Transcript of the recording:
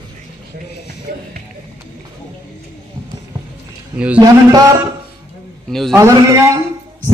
News यानंतर news आदरणीय.